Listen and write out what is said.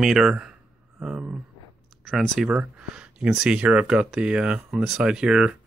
Meter transceiver. You can see here I've got the on this side here.